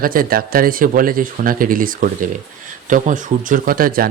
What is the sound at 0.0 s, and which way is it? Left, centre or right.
Speech, right.